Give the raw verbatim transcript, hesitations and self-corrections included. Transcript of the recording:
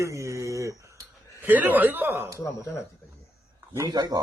형이. 캐령 아이가? 술 안 먹잖아, 아직까지. 민기자 이거.